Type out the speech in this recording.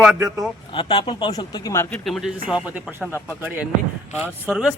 देतो. आता आपण पाहू शकतो की मार्केट कमिटीचे सभापती प्रशांत आप्पाकडे यांनी सर्वच.